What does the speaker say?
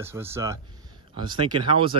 This was, I was thinking, how was I